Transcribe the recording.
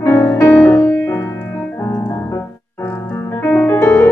(no speech)